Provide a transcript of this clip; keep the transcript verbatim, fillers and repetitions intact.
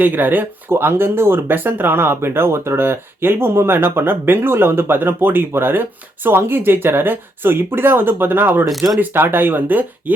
ஜெயிக்கிறாரு. அங்கேருந்து ஒரு பெசந்த் ராணா அப்படின்ற ஒருத்தரோட ஹெல்ப் மூலமா என்ன பண்ணார், பெங்களூர்ல வந்து பார்த்தீங்கன்னா போட்டிக்கு போறாரு. ஸோ அங்கேயும் ஜெயிச்சாரு. ஸோ இப்படிதான் வந்து பார்த்தீங்கன்னா அவரோட ஜேர்னி ஸ்டார்ட் ஆகி வந்து.